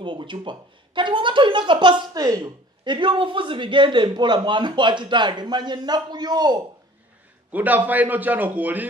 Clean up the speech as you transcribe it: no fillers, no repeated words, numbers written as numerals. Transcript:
Obucupa. Kati woba tolina capacity eyo, ebyobufuzi bigende mpola. Mwana wa kitange, manya ennaku yo. Kuda Final Channel kwoli.